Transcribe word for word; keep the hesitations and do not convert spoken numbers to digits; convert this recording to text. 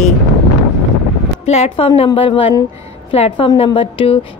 Platform number one, platform number two.